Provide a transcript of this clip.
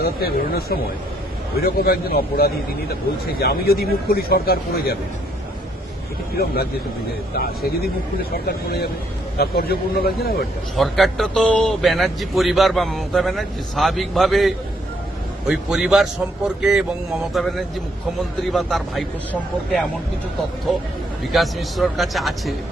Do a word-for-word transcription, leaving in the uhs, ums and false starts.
আদালত থেকে বেরোনোর সময় ওইরকম একজন অপরাধী তিনি এটা বলছে যে আমি যদি মুখ খুলি সরকার পড়ে যাবে। এটা কিরকম লাগছে? তা সে যদি মুখ খুলে সরকার পড়ে যাবে, তাৎপর্যপূর্ণ লাগছে না ব্যাপারটা? সরকারটা তো ব্যানার্জি পরিবার বা মমতা ব্যানার্জি, স্বাভাবিকভাবে ওই পরিবার সম্পর্কে এবং মমতা ব্যানার্জি মুখ্যমন্ত্রী বা তার ভাইপোর সম্পর্কে এমন কিছু তথ্য বিকাশ মিশ্রর কাছে আছে।